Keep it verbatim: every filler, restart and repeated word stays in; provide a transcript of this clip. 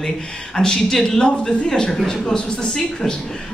And she did love the theatre, which of course was the secret.